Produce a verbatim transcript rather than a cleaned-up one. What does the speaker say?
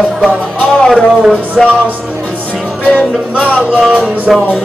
By auto exhaust and seep into my lungs on.